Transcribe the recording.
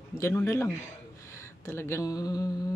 Ganun na lang. Talagang.